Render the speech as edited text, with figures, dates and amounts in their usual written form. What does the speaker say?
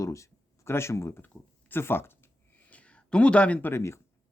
Білорусь. В кращому випадку. Це факт. Тому да, він переміг.